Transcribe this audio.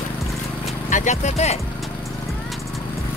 Ajak Teteh.